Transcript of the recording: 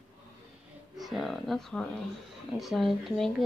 So that's why I decided to make this.